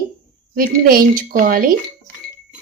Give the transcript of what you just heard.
వీటిని వేయించుకోవాలి.